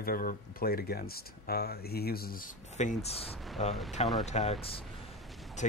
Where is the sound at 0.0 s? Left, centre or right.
Left.